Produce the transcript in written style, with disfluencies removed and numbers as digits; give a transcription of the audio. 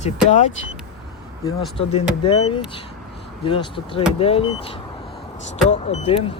5, 91,9, 93,9, 101.